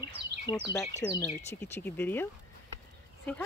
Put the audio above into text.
Welcome back to another Chickie Chickie video. Say hi.